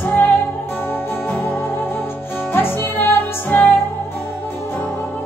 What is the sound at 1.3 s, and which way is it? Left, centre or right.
Music, left.